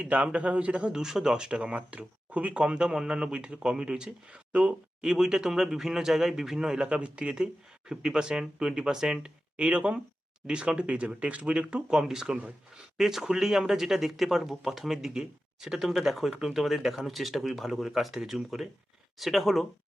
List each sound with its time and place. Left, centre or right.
0.0 s speech: right
1.0 s speech: centre
5.0 s speech: centre
6.8 s speech: right
9.6 s speech: right; by 19.6 s centre